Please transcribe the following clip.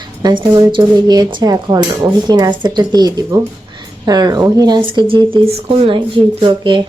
নাস্তা করে চলে গিয়েছে। এখন ওহিকে নাস্তাটা দিয়ে দিব, কারণ ওহির আজকে যেহেতু স্কুল নাই সেহেতু ওকে